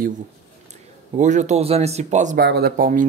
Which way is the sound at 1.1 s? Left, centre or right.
Right.